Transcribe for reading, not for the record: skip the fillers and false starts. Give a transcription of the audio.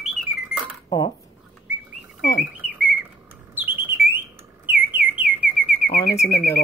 Off, on. On is in the middle.